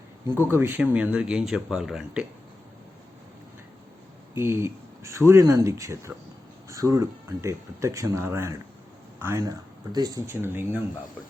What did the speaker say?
ఇంకొక విషయం మీ అందరికీ ఏం చెప్పాలరా అంటే, ఈ సూర్యనంది క్షేత్రం, సూర్యుడు అంటే ప్రత్యక్ష నారాయణుడు, ఆయన ప్రతిష్ఠించిన లింగం కాబట్టి.